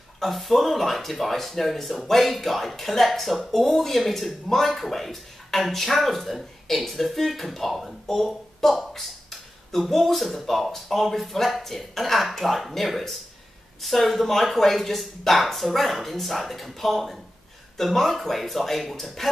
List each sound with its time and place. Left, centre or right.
0.2 s speech: centre